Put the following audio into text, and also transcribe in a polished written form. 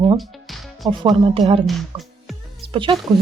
Оформити гарненько. Спочатку.